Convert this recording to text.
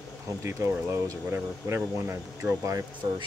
Home Depot or Lowe's or whatever one I drove by first.